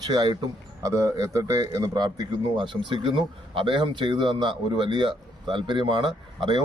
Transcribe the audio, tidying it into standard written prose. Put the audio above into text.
തീർച്ചയായിട്ടും അത് എത്തട്ടെ എന്ന് പ്രാർത്ഥിക്കുന്നു, ആശംസിക്കുന്നു. അദ്ദേഹം ചെയ്തു തന്ന ഒരു വലിയ താല്പര്യമാണ്. അദ്ദേഹം.